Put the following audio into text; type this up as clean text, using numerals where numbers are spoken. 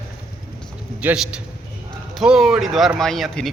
Just થોડી દ્વારમાં અહીંયાથી.